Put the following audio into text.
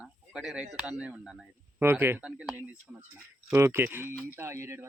ఒక్కటే రైతు తనే ఉండన్న ఇది. ఓకే. రైతు తనకి నేను తీసుకుని వచ్చిన. ఓకే. ఈ ఈత 7-7.